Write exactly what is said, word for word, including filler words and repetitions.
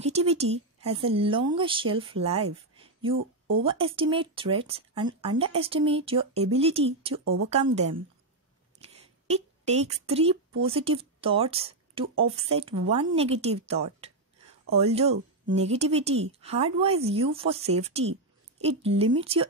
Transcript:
Negativity has a longer shelf life. You overestimate threats and underestimate your ability to overcome them. It takes three positive thoughts to offset one negative thought. Although negativity hardwires you for safety, it limits your